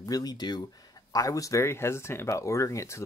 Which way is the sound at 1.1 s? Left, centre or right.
Left.